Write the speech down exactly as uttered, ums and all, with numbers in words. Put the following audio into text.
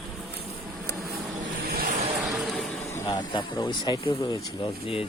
আর তারপরে ওই সাইডেও রয়েছিল যে।